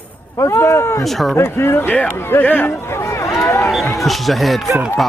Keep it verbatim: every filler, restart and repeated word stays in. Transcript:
Here's Hurdle. Yeah, yeah. And pushes ahead for about.